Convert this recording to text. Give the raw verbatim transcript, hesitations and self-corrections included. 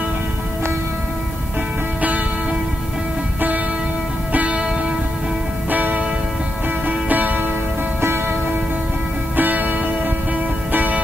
(no speech)